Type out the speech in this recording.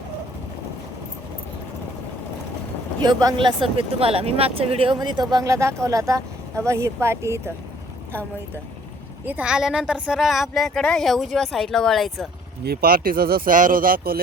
ह्यो बंगला सफेद, तुम्हाला मी मागच्या व्हिडिओमध्ये तो बंगला दाखवला होता. हवा ही पाटी इथं थांब. इथं आल्यानंतर सरळ आपल्याकडं ह्या उजव्या साईडला वळायचं. ही पार्टीचा जसं ॲरो दाखवले.